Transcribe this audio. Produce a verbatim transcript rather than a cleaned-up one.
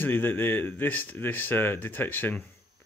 The, the, this this uh, detection.